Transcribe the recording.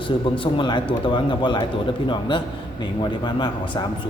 ซื้อเบิ่งส่งมันหลายตัวแต่ว่างับว่าหลายตัวเด้อพี่น้องเด้อนี่งวดที่ผ่านมาของ